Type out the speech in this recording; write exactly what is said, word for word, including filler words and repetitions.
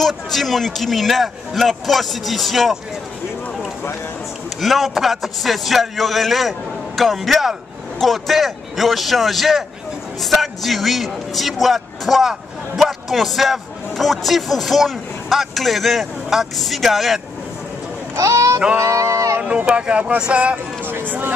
Tout timoun ki minè lan pwostitisyon, lan pratik seksyèl yo rele kanbyal, kote yo chanje sak diri, ti bwat pwa, bwat konsèv pou ti foufoun ak kleren ak sigarèt. Non, nou pa ka pran sa.